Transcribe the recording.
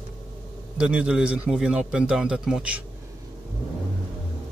The needle isn't moving up and down that much.